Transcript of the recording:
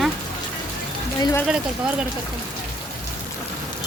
ಇಲ್ಲಿ ಹೊರಗಡೆ ಕರ್ಕೊ, ಹೊರಗಡೆ ಕರ್ಕೊ.